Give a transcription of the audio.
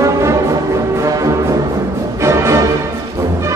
(no speech)